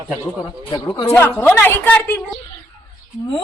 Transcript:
ઝઘડો કરો, ઝઘડો કરો. ઝઘડો નહીં કરતી હું.